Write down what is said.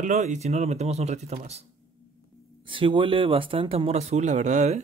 Y si no, lo metemos un ratito más. Sí huele bastante a mora azul, la verdad, ¿eh?